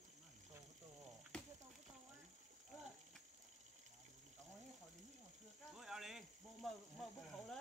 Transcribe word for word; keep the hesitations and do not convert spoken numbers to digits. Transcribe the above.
Ôi, ao đi. Bộ mở mở bộ khẩu.